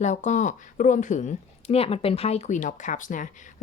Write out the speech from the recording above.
แล้วก็รวมถึงเนี่ยมันเป็นไพ่ Queen of Cups นะ